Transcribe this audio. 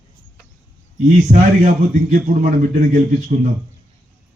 ఈసారి కాకపోతే ఇంకెప్పుడు మన బిడ్డను గెలిపించుకుందాం.